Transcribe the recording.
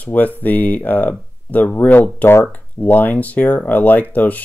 With the real dark lines here, I like those.